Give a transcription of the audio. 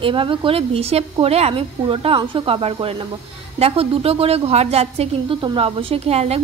এভাবে করে ভিশেপ করে আমি পুরোটা অংশ কভার করে নেব। দেখো দুটো করে ঘর যাচ্ছে, কিন্তু তোমরা অবশ্যই খেয়াল রাখবে।